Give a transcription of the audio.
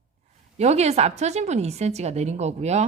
여기에서 앞처진 분이 2cm가 내린 거고요.